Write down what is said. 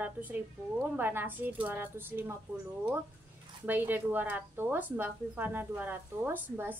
200.000, Mbak Nasi 250, Mbak Ida 200, Mbak Vivana 200, Mbak